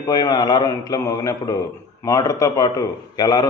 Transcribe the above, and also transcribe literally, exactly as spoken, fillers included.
పోయి అలారం ఇంట్లో మోగినప్పుడు మోటార్తో పాటు అలారం.